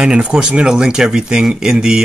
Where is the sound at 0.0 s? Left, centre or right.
Centre.